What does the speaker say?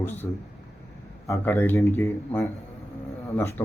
ആ കടയിൽ എനിക്ക് നഷ്ടം.